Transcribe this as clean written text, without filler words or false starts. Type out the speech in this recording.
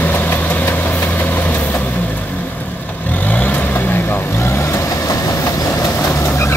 Hai con.